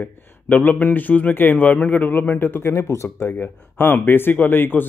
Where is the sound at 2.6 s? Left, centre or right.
Left.